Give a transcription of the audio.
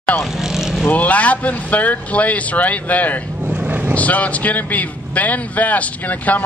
Lapping third place right there. So it's going to be Ben Vest going to come